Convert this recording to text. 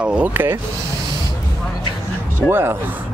Okay. Well.